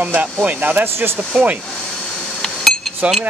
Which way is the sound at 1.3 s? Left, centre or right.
Centre.